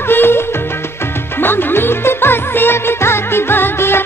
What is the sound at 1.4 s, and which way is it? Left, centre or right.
Music, left.